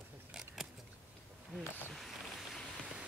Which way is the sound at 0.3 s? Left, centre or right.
Centre.